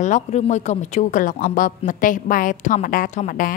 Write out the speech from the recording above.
ឡុកឬមួយក៏ម្ជូរក្រឡុកអំបិលម្ទេសបែបធម្មតាធម្មតា។